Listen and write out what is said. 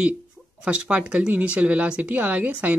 First పార్టికల్ది initial velocity, అలాగే sign.